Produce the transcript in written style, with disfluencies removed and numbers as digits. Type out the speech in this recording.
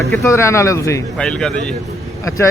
کتھوں دے رہن والے ہو تسیں؟ فاضلکا دے جی۔ اچھا۔